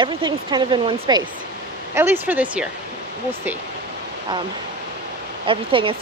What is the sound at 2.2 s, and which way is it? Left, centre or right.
Speech, centre.